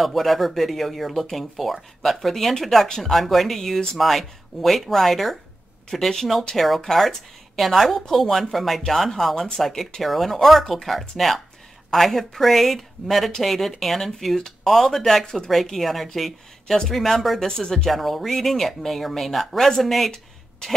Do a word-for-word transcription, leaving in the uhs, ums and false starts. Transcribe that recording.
Of whatever video you're looking for. But for the introduction, I'm going to use my Waite Rider traditional tarot cards, and I will pull one from my John Holland Psychic Tarot and Oracle cards. Now, I have prayed, meditated, and infused all the decks with Reiki energy. Just remember, this is a general reading. It may or may not resonate.